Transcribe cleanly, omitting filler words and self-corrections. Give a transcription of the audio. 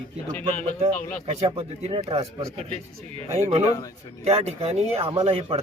की दुप्पट मतं कशा पद्धतीने ट्रान्सफर करायची आणि म्हणून त्या ठिकाणी आम्हाला हे.